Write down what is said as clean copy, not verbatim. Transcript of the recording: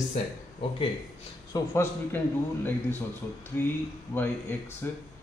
Side. Okay, so first we can do like this also, 3 by x.